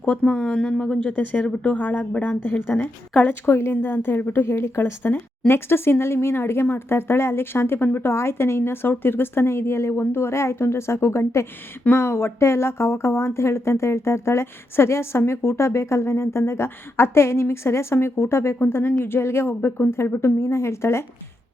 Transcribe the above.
ಕೋತ್ ನನ್ನ ಮಗನ ಜೊತೆ ಸೇರಿಬಿಟ್ಟು ಹಾಳಾಗಬೇಡ ಅಂತ ಹೇಳ್ತಾನೆ. ಕಳಚ್ಕೊ ಇಲ್ಲಿಂದ ಅಂತ ಹೇಳ್ಬಿಟ್ಟು ಹೇಳಿ ಕಳಿಸ್ತಾನೆ. ನೆಕ್ಸ್ಟ್ ಸೀನಲ್ಲಿ ಮೀನು ಅಡುಗೆ ಮಾಡ್ತಾ ಇರ್ತಾಳೆ. ಅಲ್ಲಿಗೆ ಶಾಂತಿ ಬಂದ್ಬಿಟ್ಟು, ಆಯ್ತಾನೆ ಇನ್ನು ಸೌಟ್ ತಿರುಗಿಸ್ತಾನೆ ಇದೆಯಲ್ಲೇ, 1:30 ಆಯಿತು ಅಂದರೆ ಸಾಕು ಗಂಟೆ, ಹೊಟ್ಟೆ ಎಲ್ಲ ಕವ ಕವ ಅಂತ ಹೇಳುತ್ತೆ ಅಂತ ಹೇಳ್ತಾ ಇರ್ತಾಳೆ. ಸರಿಯಾದ ಸಮಯಕ್ಕೆ ಊಟ ಬೇಕಲ್ವೇನೆ ಅಂತಂದಾಗ, ಅತ್ತೆ ನಿಮಗೆ ಸರಿಯಾದ ಸಮಯಕ್ಕೆ ಊಟ ಬೇಕು ಅಂತಂದರೆ ನೀವು ಜೈಲಿಗೆ ಹೋಗಬೇಕು ಅಂತ ಹೇಳ್ಬಿಟ್ಟು ಮೀನಾ ಹೇಳ್ತಾಳೆ.